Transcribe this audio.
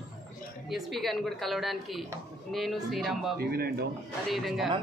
SP గారిని కూడా కలవడానికి నేను, శ్రీరామ్ బాబు, అదేవిధంగా.